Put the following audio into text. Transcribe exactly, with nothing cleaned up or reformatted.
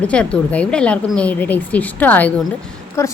ചേർത്ത് കൊടുക്കുക. ഇവിടെ എല്ലാവർക്കും നെയ്യുടെ ടേസ്റ്റ് ഇഷ്ടമായതുകൊണ്ട് കുറച്ച്.